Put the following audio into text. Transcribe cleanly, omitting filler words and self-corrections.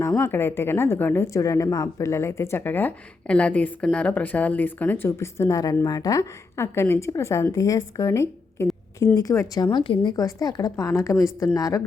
అక్కడైతే కన్నా అదిగోండి చూడండి, మా పిల్లలైతే చక్కగా ఎలా తీసుకున్నారో ప్రసాదాలు తీసుకొని చూపిస్తున్నారనమాట. అక్కడి నుంచి ప్రసాదం తీసేసుకొని కిందికి వచ్చాము. కిందికి వస్తే అక్కడ పానకం ఇస్తున్నారు.